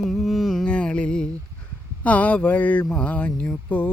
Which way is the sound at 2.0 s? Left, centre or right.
Centre.